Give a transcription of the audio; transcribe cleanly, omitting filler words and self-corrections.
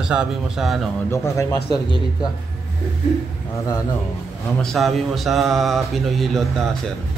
Masasabi mo sa ano, doon ka kay Master, gilid ka. Para ano, ano masasabi mo sa Pinoy Hilot, sir?